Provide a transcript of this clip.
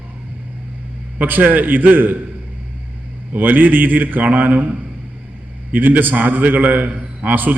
പക്ഷേ ഇത് വലിയ രീതിയിൽ കാണാനും ഇതിന്റെ സാധ്യതകളെ.